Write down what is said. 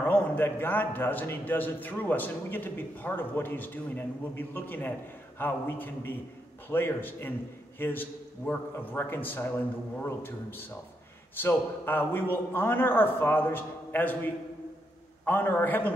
Own, that God does, and He does it through us, and we get to be part of what He's doing, and we'll be looking at how we can be players in His work of reconciling the world to Himself. So we will honor our fathers as we honor our Heavenly